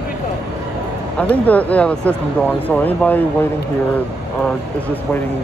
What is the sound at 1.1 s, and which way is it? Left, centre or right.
Speech, centre.